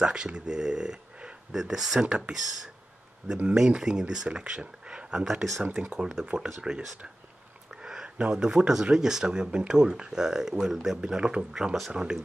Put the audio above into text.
Actually the centerpiece, the main thing in this election, and that is something called the voters register. Now, the voters register, we have been told, well, there have been a lot of drama surrounding.